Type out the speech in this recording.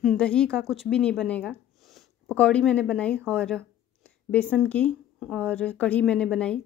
दही का कुछ भी नहीं बनेगा। पकौड़ी मैंने बनाई और बेसन की, और कढ़ी मैंने बनाई।